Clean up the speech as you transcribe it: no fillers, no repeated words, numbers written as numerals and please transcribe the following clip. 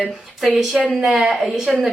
W te jesienne.